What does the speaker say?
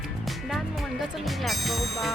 ด้านบนก็จะมีแลบเบา